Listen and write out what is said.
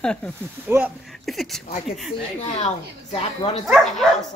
Well, I can see it now. Zach running to the house.